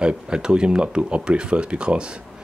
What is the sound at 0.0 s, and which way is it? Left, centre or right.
Speech, right.